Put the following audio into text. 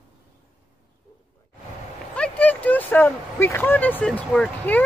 I did do some reconnaissance work here.